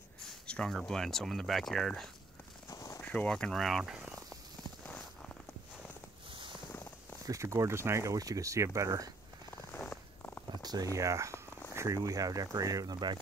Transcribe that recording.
Stronger blend. So I'm in the backyard, still walking around. Just a gorgeous night. I wish you could see it better. That's a tree we have decorated in the backyard.